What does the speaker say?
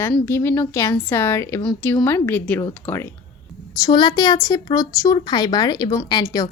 বিভিন্ন ক্যান্সার এবং টিউমার বৃদ্ধি রোধ করে। ছোলাতে আছে প্রচুর ফাইবার এবং।